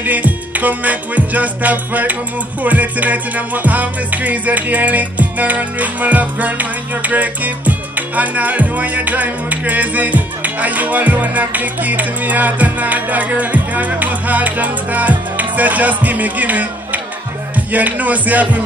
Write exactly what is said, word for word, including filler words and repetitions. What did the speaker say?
Come make we just have fight, but my hold it tonight and I'm arm squeeze you dearly. Now run with my love, girl, man, you break it. And I'll do when you drive me crazy. Are you alone have the key to me heart and I dagger? Can't make my heart jump start. So just gimme, gimme. You know, say I.